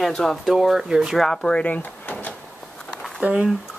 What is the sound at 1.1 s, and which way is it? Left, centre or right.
Speech, centre.